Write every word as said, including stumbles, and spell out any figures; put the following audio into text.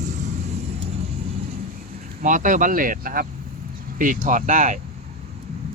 มอเตอร์ brushless นะครับ ปีกถอดได้